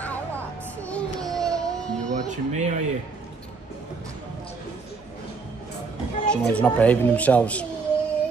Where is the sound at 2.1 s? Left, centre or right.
Right.